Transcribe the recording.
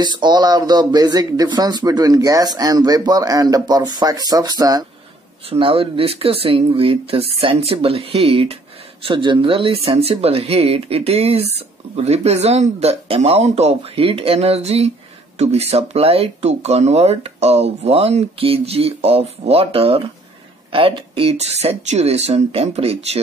These all are the basic difference between gas and vapor and the perfect substance. So now we're discussing with sensible heat. So generally sensible heat, it is represent the amount of heat energy to be supplied to convert a 1 kg of water at its saturation temperature.